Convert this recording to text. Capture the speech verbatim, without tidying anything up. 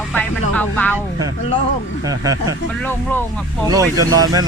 ไปมันเบา มันโล่ง ๆ มันโล่งๆอ่ะโปร่ง โล่งจนนอนไม่